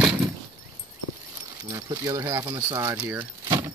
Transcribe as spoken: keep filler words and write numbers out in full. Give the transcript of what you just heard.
We're gonna put the other half on the side here.